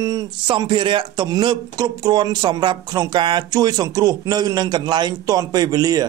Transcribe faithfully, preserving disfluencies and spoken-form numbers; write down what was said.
សម្ភារៈទំនើបគ្រប់គ្រាន់សម្រាប់ក្នុងការជួយសង្គ្រោះនៅនឹងកន្លែងទាន់ពេលវេលា។